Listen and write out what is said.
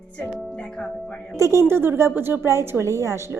চলো দেখা হবে পরে। কিন্তু দুর্গাপুজো প্রায় চলেই আসলো।